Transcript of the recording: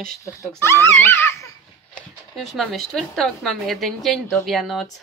Štvrtok zle nevidno. Už máme štvrtok, máme jeden deň do Vianoc.